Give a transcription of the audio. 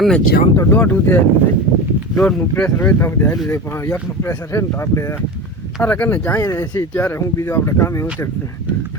છે. આમ તો દોઢ ઉધે હાલ્યું છે, દોઢનું પ્રેશર હોય તો સુધી હાલ્યું જાય, પણ એકનું પ્રેશર છે ને તો આપણે સારા કરીને જાય છીએ ત્યારે હું બીજું આપણે કામે ઉતર.